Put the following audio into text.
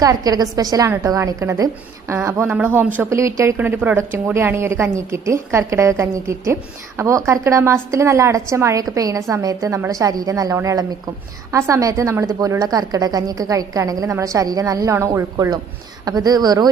കർക്കിടക സ്പെഷ്യലാണ് കേട്ടോ കാണിക്കുന്നത്. അപ്പോൾ നമ്മൾ ഹോം ഷോപ്പിൽ വിറ്റഴിക്കുന്ന ഒരു പ്രൊഡക്റ്റും കൂടിയാണ് ഈ ഒരു കഞ്ഞിക്കിറ്റ്, കർക്കിടക കഞ്ഞിക്കിറ്റ്. അപ്പോൾ കർക്കിടക മാസത്തിൽ നല്ല അടച്ച മഴയൊക്കെ പെയ്യുന്ന സമയത്ത് നമ്മുടെ ശരീരം നല്ലോണം ഇളമിക്കും. ആ സമയത്ത് നമ്മൾ ഇതുപോലുള്ള കർക്കിടക കഞ്ഞിയൊക്കെ കഴിക്കുകയാണെങ്കിൽ നമ്മുടെ ശരീരം നല്ലോണം ഉൾക്കൊള്ളും. അപ്പോൾ ഇത് വെറും